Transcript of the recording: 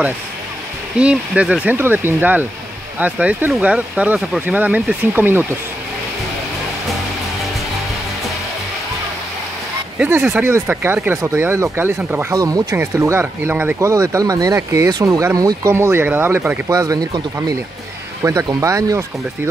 Horas. Y desde el centro de Pindal hasta este lugar tardas aproximadamente 5 minutos. Es necesario destacar que las autoridades locales han trabajado mucho en este lugar y lo han adecuado de tal manera que es un lugar muy cómodo y agradable para que puedas venir con tu familia. Cuenta con baños, con vestidores.